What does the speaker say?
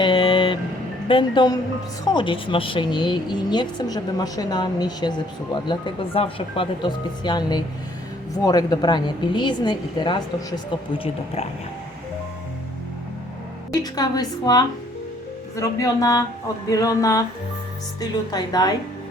Będą schodzić w maszynie i nie chcę, żeby maszyna mi się zepsuła. Dlatego zawsze kładę do specjalnej worek do prania bielizny i teraz to wszystko pójdzie do prania. Tabliczka wyschła, zrobiona, odbielona w stylu tie-dye.